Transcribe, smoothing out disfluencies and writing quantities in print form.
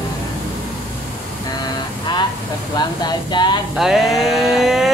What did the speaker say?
Nah, A, tos tuang teh acan. Eh.